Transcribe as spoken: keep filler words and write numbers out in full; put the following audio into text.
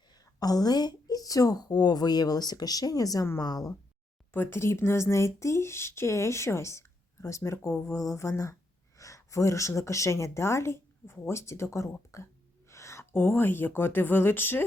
Але і цього виявилося кишені замало. Потрібно знайти ще щось, розмірковувала вона. Вирушила кишеня далі в гості до коробки. Ой, яка ти величезна!